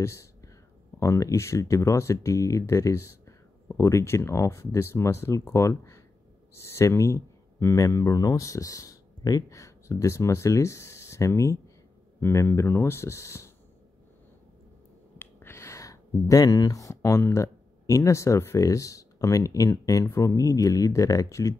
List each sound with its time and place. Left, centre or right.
0.0 s whispering: left
0.9 s speech: left
15.1 s speech: left